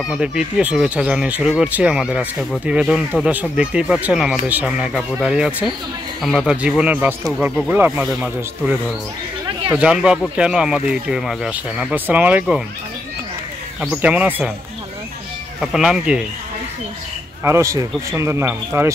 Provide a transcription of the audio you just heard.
আপনাদের প্রীতি ও শুভেচ্ছা জানিয়ে শুরু করছি আমাদের আজকের প্রতিবেদন। তো দর্শক দেখতেই পাচ্ছেন আমাদের সামনে এক আপু দাঁড়িয়ে আছে। আমরা তার জীবনের বাস্তব গল্পগুলো আপনাদের মাঝে তুলে ধরবো। তো জানবো আপু কেন আমাদের ইউটিউবের মাঝে আসলেন। আপু আসসালামু আলাইকুম। আপু কেমন আছেন? আপনার নাম কি? আরশি, খুব সুন্দর নাম। তো।